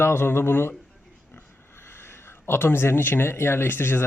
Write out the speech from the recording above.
Daha sonra da bunu atomizerin içine yerleştireceğiz.